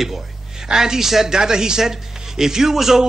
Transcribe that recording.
Boy. And he said, Dada, he said, if you was old